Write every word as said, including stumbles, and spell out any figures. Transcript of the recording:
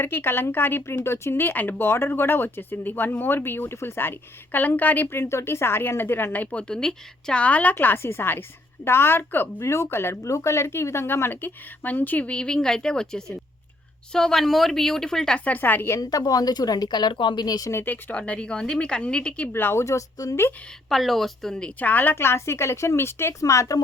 కి కలంకారీ ప్రింట్ వచ్చింది and border కూడా వచ్చేసింది. One more beautiful sari. Kalamkari print తోటి శారీ అన్నది రన్ అయిపోతుంది. చాలా classy saris. Dark blue colour, blue కలర్కి ఈ విధంగా మనకి మంచి వీవింగ్ అయితే వచ్చేసింది. So one more beautiful tussar sari. ఎంత బాగుందో చూడండి. కలర్ కాంబినేషన్ అయితే ఎక్స్ట్రాడినరీగా ఉంది. మీకు అన్నిటికీ బ్లౌజ్ వస్తుంది, పల్లో వస్తుంది. చాలా classy collection. Mistakes మాత్రం.